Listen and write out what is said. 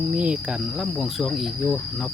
มีการรำบวงสรวงอีกอยู่เนาะ